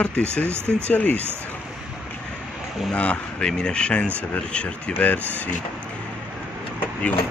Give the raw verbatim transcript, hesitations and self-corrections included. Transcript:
Artista esistenzialista, una reminiscenza per certi versi di un